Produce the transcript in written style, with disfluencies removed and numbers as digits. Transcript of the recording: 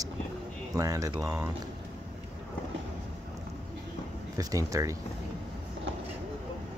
Landed long. 1530.